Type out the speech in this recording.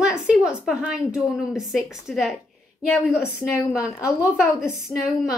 Let's see what's behind door number 6 today. Yeah, we've got a snowman. I love how the snowman